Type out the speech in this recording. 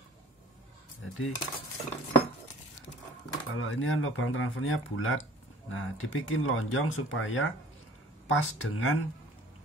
Jadi kalau ini kan lubang transfernya bulat, nah dibikin lonjong supaya pas dengan.